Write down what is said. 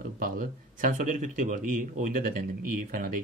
bağlı. Sensörleri kötü değil bu arada. İyi. Oyunda da denedim. İyi. Fena değil.